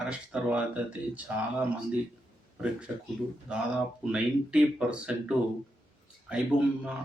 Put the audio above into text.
Arrest తర్వాత అయితే చాలామంది ప్రేక్షకులు దాదాపు 90% ఐబొమ్మ.